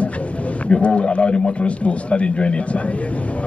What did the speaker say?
Before we allow the motorists to start enjoying it, sir.